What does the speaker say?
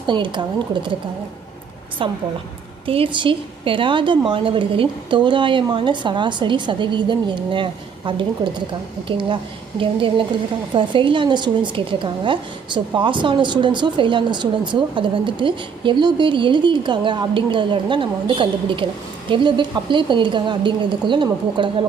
பண்ணியிருக்காங்கன்னு கொடுத்துருக்காங்க. சம் போகலாம். தேர்ச்சி பெறாத மாணவர்களின் தோராயமான சராசரி சதவீதம் என்ன அப்படின்னு கொடுத்துருக்காங்க. ஓகேங்களா? இங்கே வந்து என்ன கொடுத்துருக்காங்க? இப்போ ஃபெயிலான ஸ்டூடெண்ட்ஸ் கேட்டிருக்காங்க. ஸோ பாஸ் ஆன ஸ்டூடெண்ட்ஸும் ஃபெயிலான ஸ்டூடெண்ட்ஸும் அதை வந்துட்டு எவ்வளோ பேர் எழுதியிருக்காங்க அப்படிங்கிறதுல இருந்தால் நம்ம வந்து கண்டுபிடிக்கணும். எவ்வளோ பேர் அப்ளை பண்ணியிருக்காங்க அப்படிங்கிறதுக்குள்ளே நம்ம போகக்கூடாது. நம்ம.